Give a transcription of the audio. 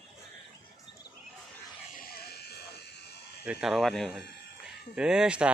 Taruhan ya.